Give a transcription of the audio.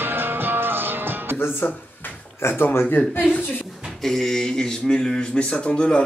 C'est pas ça. Attends, ma gueule. Et je mets Satan de là.